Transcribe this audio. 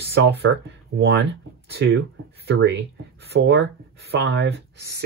Sulfur, 1, 2, 3, 4, 5, 6.